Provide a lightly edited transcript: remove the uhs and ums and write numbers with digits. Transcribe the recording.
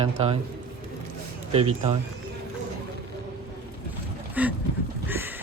Time. Baby time.